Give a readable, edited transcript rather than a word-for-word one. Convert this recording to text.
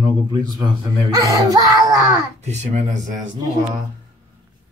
Mnogo blizu, pa da ne vidim. Hvala! Ti si mene zeznula.